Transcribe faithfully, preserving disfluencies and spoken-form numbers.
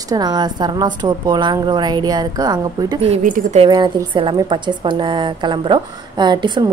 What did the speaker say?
நாங்கள் சரவணா ஸ்டோர் போகலாங்கிற ஒரு ஐடியா இருக்குது. அங்கே போயிட்டு வீட்டுக்கு தேவையான திங்ஸ் எல்லாமே பர்ச்சேஸ் பண்ண கிளம்புறோம். டிஃபன்.